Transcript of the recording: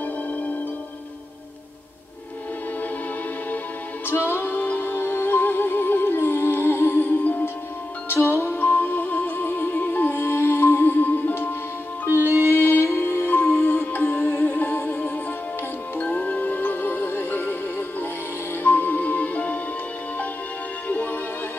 Toyland, Toyland, little girl and boyland. Why?